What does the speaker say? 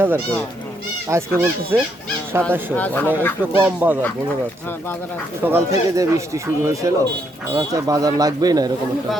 হাজার করে। আজকে বলতেছে 2700, মানে একটু কম বাজার বোঝা যাচ্ছে। সকাল থেকে যে বৃষ্টি শুরু হয়েছিল, আমার হচ্ছে বাজার লাগবেই না এরকম একটা।